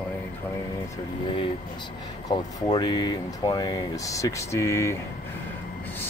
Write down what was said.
20, 20, 38, let's call it 40, and 20 is 60.